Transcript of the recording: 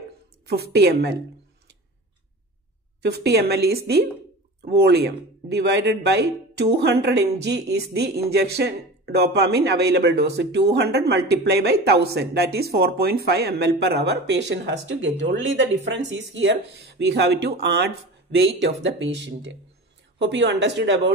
50 ml. 50 ml is the volume divided by 200 mg is the injection dopamine available dose. So 200 multiplied by 1000, that is 4.5 ml per hour patient has to get. Only the difference is here we have to add weight of the patient. Hope you understood about.